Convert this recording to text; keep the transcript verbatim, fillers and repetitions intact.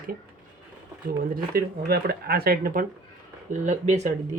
જો અંદર જતી રહ્યું. હવે આપણે આ સાઈડને પણ બેસાડી દઈએ.